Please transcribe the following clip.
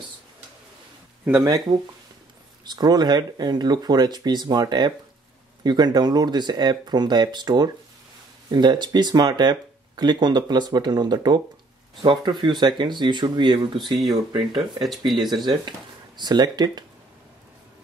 In the MacBook, scroll ahead and look for HP Smart App. You can download this app from the App Store. In the HP Smart App, click on the plus button on the top. So after a few seconds, you should be able to see your printer, HP LaserJet. Select it.